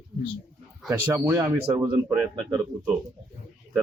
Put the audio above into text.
कशामुळे आम्ही सर्वजण प्रयत्न करत होतो.